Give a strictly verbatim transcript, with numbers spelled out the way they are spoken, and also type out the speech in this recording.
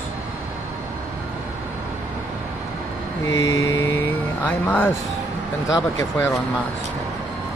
Y hay más, pensaba que fueron más.